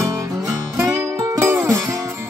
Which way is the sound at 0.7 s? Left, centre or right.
Right.